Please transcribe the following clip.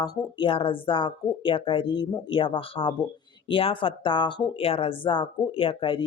യാ റസാഖു യാ കരീമു യാ Wahab. യാ ഫത്താഹു യാ റസാഖു യാ Kareem.